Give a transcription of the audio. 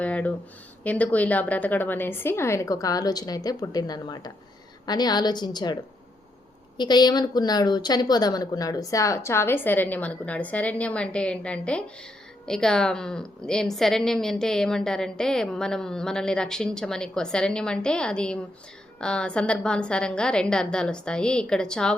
ఎందుకు ఇలా బ్రతకడం అనేసి ఆయనకు ఒక ఆలోచన అయితే పుట్టిందనమాట అని ఆలోచించాడు. ఇక ఏమనుకున్నాడు? చనిపోదాం అనుకున్నాడు. చావే శరణ్యం అనుకున్నాడు. శరణ్యం అంటే ఏంటంటే, ఇక ఏం శరణ్యం అంటే ఏమంటారంటే, మనల్ని రక్షించమని. శరణ్యం అంటే అది సందర్భానుసారంగా రెండు అర్థాలు వస్తాయి. ఇక్కడ చావు.